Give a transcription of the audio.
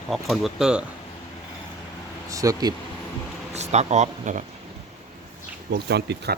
Torque converter circuit stuck off นะครับ วงจรติดขัด